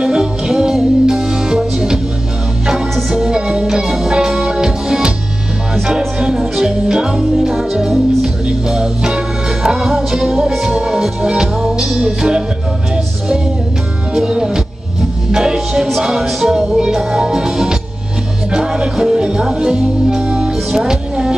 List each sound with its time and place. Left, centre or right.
0.0 s music: centre
3.2 s music: centre
14.1 s music: centre